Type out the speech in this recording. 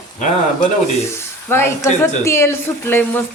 हा, बनवली. बघा, कसं तेल सुटलंय मस्त.